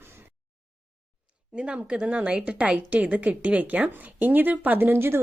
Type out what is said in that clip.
ഇനി നമുക്കിത് നന്നായിട്ട് ടൈറ്റ് ചെയ്ത് കെട്ടി വെക്കാം. ഇനി ഇത് 15